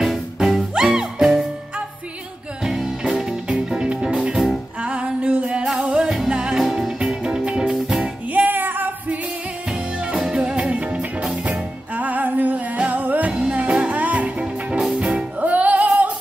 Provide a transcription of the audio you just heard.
Woo! I feel good. I knew that I would not. Yeah, I feel good. I knew that I would not. Oh.